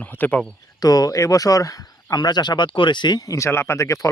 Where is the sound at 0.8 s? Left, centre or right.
Left.